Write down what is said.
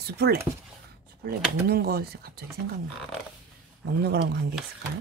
수플레. 수플레 먹는 거 갑자기 생각나는데 먹는 거랑 관계 있을까요?